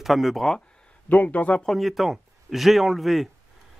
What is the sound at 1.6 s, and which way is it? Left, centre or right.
A man's voice, centre.